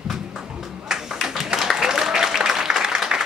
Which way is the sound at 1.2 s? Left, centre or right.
Centre.